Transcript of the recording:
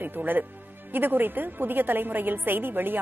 அதிகரித்துள்ளது. இதுகுறித்து புதிய தலைமுறையில் செய்தி வெளியான.